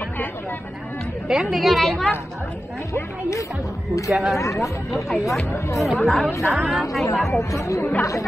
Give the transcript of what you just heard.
Tiễn đi ra đây quá. Hay quá.